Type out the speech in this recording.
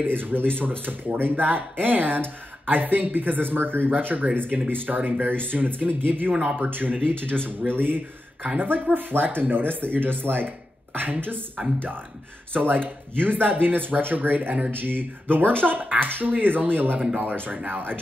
Is really sort of supporting that. And I think because this Mercury retrograde is going to be starting very soon, it's going to give you an opportunity to just really kind of like reflect and notice that you're just like, I'm done. So like use that Venus retrograde energy. The workshop actually is only $11 right now.